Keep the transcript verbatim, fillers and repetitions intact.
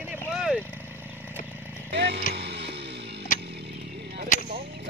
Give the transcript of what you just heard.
Ini, boy. Ada mong.